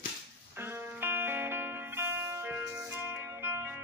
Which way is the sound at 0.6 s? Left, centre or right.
Right.